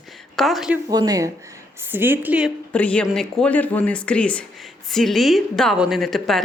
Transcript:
Кахлів, вони світлі, приємний колір, вони скрізь цілі. Да, вони не тепер.